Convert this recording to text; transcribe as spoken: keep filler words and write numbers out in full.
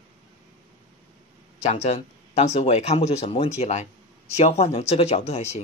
讲真，当时我也看不出什么问题来，需要换成这个角度才行。